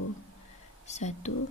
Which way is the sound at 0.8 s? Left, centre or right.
Centre.